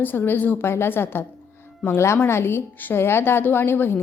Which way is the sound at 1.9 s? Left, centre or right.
Left.